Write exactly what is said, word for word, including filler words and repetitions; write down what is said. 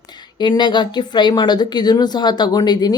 ಎಣ್ಣೆಗೆ ಹಾಕಿ ಫ್ರೈ ಮಾಡೋದಕ್ಕೆ ಇದನ್ನು ಸಹ ತಗೊಂಡಿದ್ದೀನಿ.